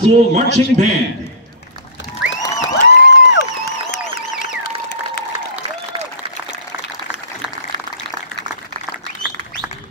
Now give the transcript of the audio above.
School Marching Band.